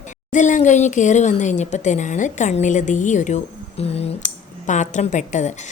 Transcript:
ഇതെല്ലാം കഴിഞ്ഞ് കയറി വന്നു കഴിഞ്ഞപ്പോഴത്തേനാണ് കണ്ണിൽ ഈ ഒരു പാത്രം പെട്ടത്.